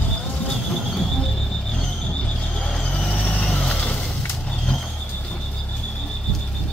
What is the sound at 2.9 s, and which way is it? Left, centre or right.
Vehicle, left.